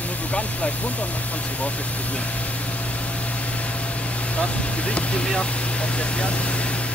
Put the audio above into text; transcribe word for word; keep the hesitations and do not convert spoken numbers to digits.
Nur so ganz leicht runter und dann kannst du raus explodieren. Da hast du das Gewicht hier mehr auf der Ferse.